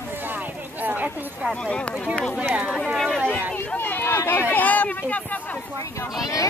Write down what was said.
I think that like, you know, like, Go, Cam. It's just watching.